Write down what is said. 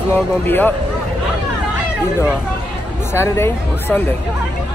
Vlog gonna be up either Saturday or Sunday.